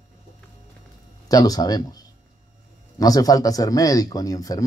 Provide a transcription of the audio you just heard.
Ya lo sabemos. No hace falta ser médico ni enfermero.